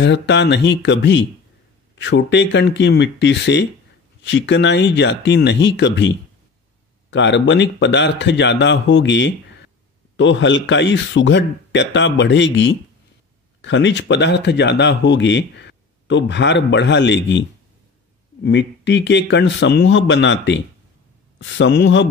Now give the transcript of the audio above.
ठहरता नहीं कभी, छोटे कण की मिट्टी से चिकनाई जाती नहीं कभी। कार्बनिक पदार्थ ज़्यादा होंगे तो हल्काई सुघट्यता बढ़ेगी, खनिज पदार्थ ज़्यादा होंगे तो भार बढ़ा लेगी। मिट्टी के कण समूह बनाते, समूह।